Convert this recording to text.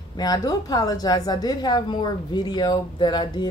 Now, I do apologize. I did have more video that I did.